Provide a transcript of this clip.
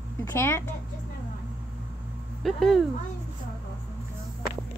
You can't? Just never mind. Woohoo! I am so awesome.